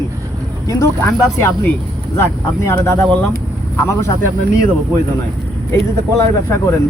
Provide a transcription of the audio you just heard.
কিন্তু আমি ভাবছি আপনি যাক, আপনি আরে দাদা বললাম, আমাকে সাথে আপনার নিয়ে যাবো প্রয়োজন হয়। এই যে কলার ব্যবসা করেন।